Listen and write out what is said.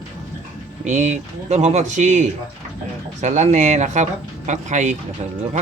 มีต้นหอมผักชี สะระแหน่นะครับผักไผ่หรือผัก